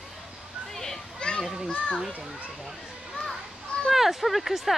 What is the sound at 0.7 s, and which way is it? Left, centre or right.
Children playing, centre.